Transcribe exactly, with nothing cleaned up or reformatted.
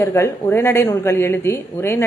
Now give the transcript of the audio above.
உரைநடை நூல்கள் எழுதி உரைநடை.